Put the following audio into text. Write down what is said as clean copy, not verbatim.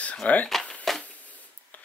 All right.